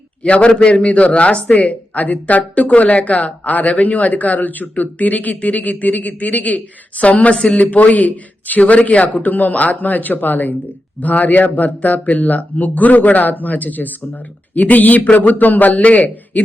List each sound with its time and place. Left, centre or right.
0.2 s speech: left